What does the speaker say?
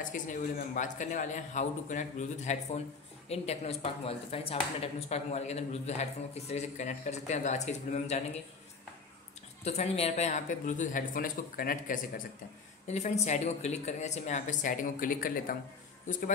आज के इस नई वीडियो में हम बात करने वाले हैं how to connect Bluetooth headphone in Tecno Spark mobile. तो फ्रेंड्स, आप अपने Tecno Spark mobile के अंदर ब्लूटूथ हेडफोन को किस तरह से कनेक्ट कर सकते हैं, तो आज के इस वीडियो में हम जानेंगे। तो फ्रेंड्स, मेरे पास यहाँ पे ब्लूटूथ हेडफोन है, इसको कनेक्ट कैसे कर सकते हैं। चलिए फ्रेंड्स, सेटिंग को क्लिक करेंगे। जैसे मैं यहाँ पे सेटिंग को क्लिक कर लेता हूँ। उसके बाद।